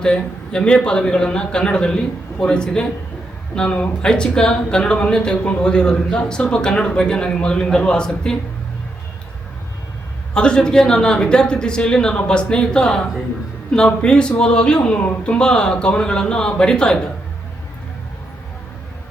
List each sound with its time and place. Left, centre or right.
0.0 s speech: centre
10.3 s speech: centre
14.9 s speech: left
15.4 s speech: centre